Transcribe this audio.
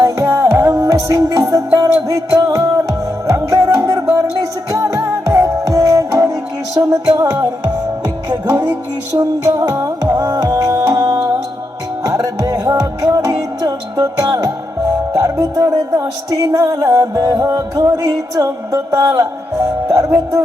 Machine দিছে তার ভিতর, রং বেরঙের বার্নিশ করা, দেখতে ঘড়ি কি সুন্দর, দেখতে ঘড়ি কি সুন্দর। আর দেহ ঘড়ি 14 তালা, তার ভিতরে 10টি নালা, দেহ ঘড়ি 14 তালা, তার ভেতর।